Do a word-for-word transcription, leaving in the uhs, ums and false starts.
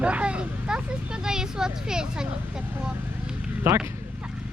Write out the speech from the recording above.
Bo ta, ta przeszkoda jest łatwiejsza niż te płotki. Tak?